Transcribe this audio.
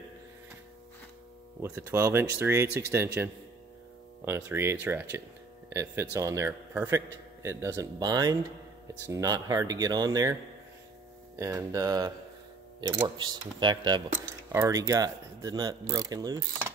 With a 12-inch 3/8 extension on a 3/8 ratchet. It fits on there perfect. It doesn't bind. It's not hard to get on there. And it works. In fact, I've already got the nut broken loose.